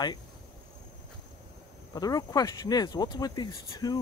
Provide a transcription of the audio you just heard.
But the real question is, what's with these two